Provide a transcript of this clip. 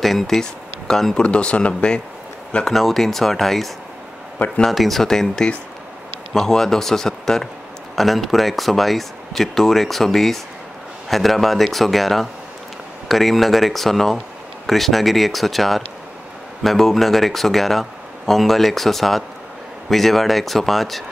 33, Kanpur 290, Lucknow 328, Patna 333, Mahuva 270, Anantapur 122, Chittoor 120, Hyderabad 111, Karimnagar 109, Krishnagiri 104, Mahbubnagar 111, Ongole 107, Vijayawada 105।